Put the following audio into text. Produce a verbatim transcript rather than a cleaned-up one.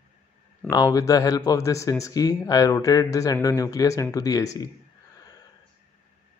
Now with the help of this Sinskey, I rotated this endonucleus into the A C.